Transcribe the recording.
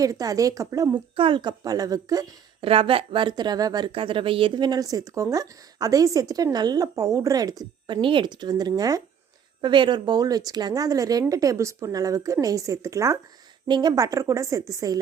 எடுத்த அதே கப்பில் 3/4 கப் அளவுக்கு ரவை, வறுத்த ரவை, வறுக்காத ரவை எது வேணாலும் சேர்த்துக்கோங்க. அதையும் சேர்த்துட்டு நல்லா பவுடரை எடுத்து பண்ணி எடுத்துகிட்டு வந்துடுங்க. இப்போ வேற ஒரு பவுல் வச்சுக்கலாங்க. அதில் 2 டேபிள் ஸ்பூன் அளவுக்கு நெய் சேர்த்துக்கலாம். நீங்கள் பட்டர் கூட சேர்த்து செய்யலாம்.